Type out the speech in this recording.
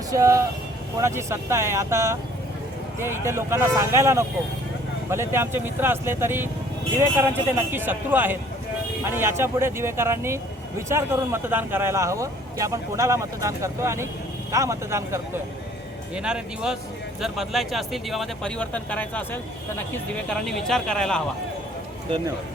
कोणाची सत्ता आहे आता ते इथे लोकांना सांगायला नको. भले ते आमचे मित्र असले तरी दिवेकरांचे ते नक्की शत्रू आहेत आणि याच्यापुढे दिवेकरांनी विचार करून मतदान करायला हवं की आपण कोणाला मतदान करतो आणि का मतदान करतोय. येणारे दिवस जर बदलायचे असतील, दिव्यामध्ये परिवर्तन करायचं असेल तर नक्कीच दिवेकरांनी विचार करायला हवा. धन्यवाद.